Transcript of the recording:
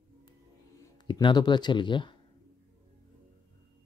इतना तो पता चल गया।